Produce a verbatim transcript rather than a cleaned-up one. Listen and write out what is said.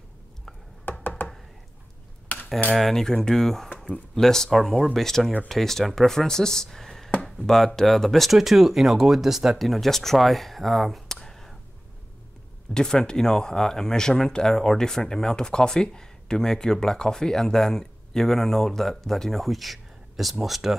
And you can do less or more based on your taste and preferences. But uh, the best way to you know go with this, that you know just try uh, different you know uh, a measurement or different amount of coffee to make your black coffee, and then you're gonna know that that you know which is most uh,